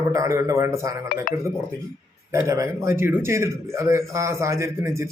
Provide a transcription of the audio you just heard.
ആളുകളുടെ വേണ്ട സാധനങ്ങളിലൊക്കെ എടുത്ത് പുറത്തേക്ക് ഡാറ്റാ ബാങ്കിൽ മാറ്റിയിടുകയും ചെയ്തിട്ടുണ്ട്. അത് ആ സാഹചര്യത്തിനനുസരിച്ച്.